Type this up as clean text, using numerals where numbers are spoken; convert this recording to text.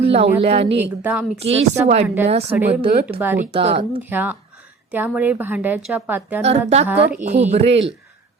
लावल्याने एकदा केस मिक्सरच्या भांड्यात वाढण्यास खडे मीठ मदत होतात. बारीक करून घ्या. त्यामुळे भांड्याच्या पात्यांना धार अर्धा कप येईल. खोबरेल.